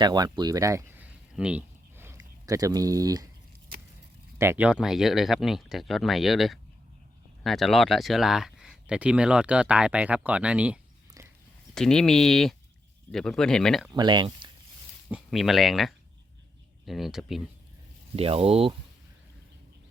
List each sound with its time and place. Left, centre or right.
0.0 s speech: centre
4.4 s speech: centre
11.7 s speech: centre
13.9 s speech: centre
15.1 s speech: centre
18.2 s speech: right